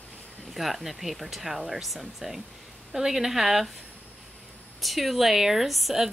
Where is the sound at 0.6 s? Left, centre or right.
Centre.